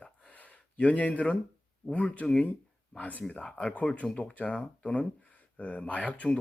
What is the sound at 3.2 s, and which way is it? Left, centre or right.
Speech, centre.